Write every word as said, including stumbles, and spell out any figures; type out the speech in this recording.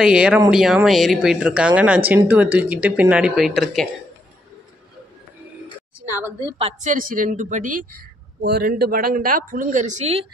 ஏற முடியாமல் ஏறி போயிட்டுருக்காங்க. நான் சிண்டுவை தூக்கிட்டு பின்னாடி போயிட்டுருக்கேன். நான் வந்து பச்சரிசி ரெண்டு படி, ஒரு ரெண்டு மடங்குண்டா புழுங்கரிசி.